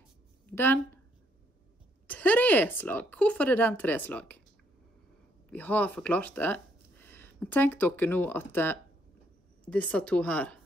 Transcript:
Den tre slag. Hvorfor er den tre slag? Vi har forklart det. Men tenk dere nå at disse to her.